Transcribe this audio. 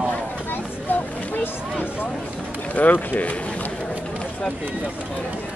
Okay.